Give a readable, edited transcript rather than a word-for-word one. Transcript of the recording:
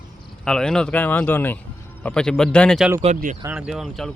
હાલો, એનો તો કાંઈ વાંધો નહીં, પણ પછી બધાને ચાલુ કરી દઈએ, ખાણા દેવાનું ચાલુ.